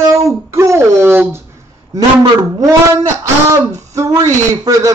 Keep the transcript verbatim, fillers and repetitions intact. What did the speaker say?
Gold, numbered one of three for the